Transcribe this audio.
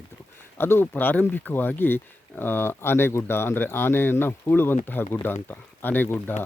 ಅದು ಪ್ರಾರಂಭಿಕವಾಗಿ ಆನೆಗುಡ್ಡ ಅಂದರೆ ಆನೆಯನ್ನು ಹೂಳುವಂತಹ ಗುಡ್ಡ ಅಂತ ಆನೆಗುಡ್ಡ.